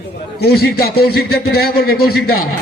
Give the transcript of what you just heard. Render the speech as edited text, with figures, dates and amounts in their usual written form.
কৌশিক দা, কৌশিক দা একটু দেখা করবে, কৌশিক দা।